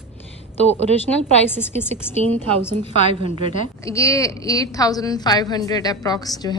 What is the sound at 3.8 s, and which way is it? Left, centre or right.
A woman's voice, centre.